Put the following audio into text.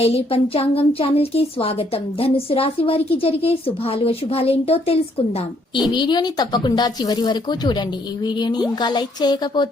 Daily పంచాంగం channel కి స్వాగతం. ధనుసు రాశి వారికి జరిగే శుభాలు అశుభాలేంటో తెలుసుకుందాం. ఈ వీడియోని తప్పకుండా చివరి వరకు చూడండి. ఈ వీడియోని ఇంకా లైక్ చేయకపోతే